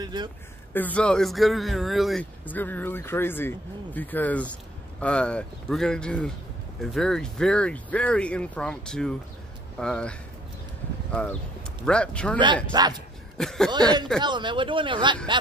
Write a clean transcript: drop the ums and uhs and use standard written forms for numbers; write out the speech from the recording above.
And so it's gonna be really crazy because we're gonna do a very, very, very impromptu rap tournament. Rap battle. Go ahead and tell them, man. We're doing a rap battle.